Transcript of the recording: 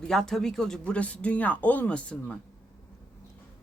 Ya tabii ki olacak. Burası dünya, olmasın mı?